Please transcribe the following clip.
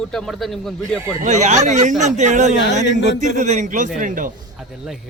ಊಟ ಮಾಡಿದಾಗ ನಿಮ್ಗೊಂದು ವಿಡಿಯೋ ಕೊಡ್ತೀನಿ. ಯಾರು ಹೆಣ್ಣು ಅಂತ ಹೇಳಲ್ವಾ? ನಿಮ್ಗೆ ಗೊತ್ತಿರ್ತದೆ, ನಿಮ್ ಕ್ಲೋಸ್ ಫ್ರೆಂಡ್. ಅದೆಲ್ಲ.